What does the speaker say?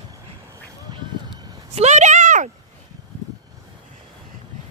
Slow down!